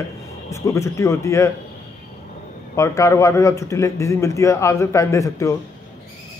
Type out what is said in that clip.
School की छुट्टी होती है और कारोबार में भी आप छुट्टी जिस दिन मिलती है आप सब टाइम दे सकते हो।